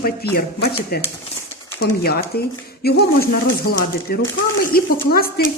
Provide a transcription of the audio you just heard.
Папір, бачите, пом'ятий. Його можна розгладити руками і покласти.